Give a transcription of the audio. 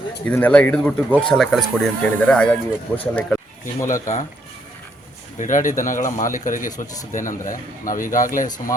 ಇದನ್ನೆಲ್ಲ ಹಿಡಿದ್ಬಿಟ್ಟು ಗೋಶಾಲೆ ಕಳಿಸ್ಕೊಡಿ ಅಂತ ಹೇಳಿದ್ದಾರೆ. ಹಾಗಾಗಿ ಇವತ್ತು ಗೋಶಾಲೆ ಈ ಮೂಲಕ ಬಿಡಾಡಿ ದನಗಳ ಮಾಲೀಕರಿಗೆ ಸೂಚಿಸುವುದೇನೆಂದರೆ, ನಾವು ಈಗಾಗಲೇ ಸುಮಾರು.